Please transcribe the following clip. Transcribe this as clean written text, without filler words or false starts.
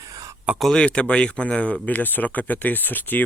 А коли в тебе їх в мене біля 45 сортів.